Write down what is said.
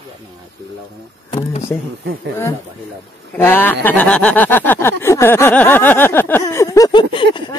Silaw mo. Hilab.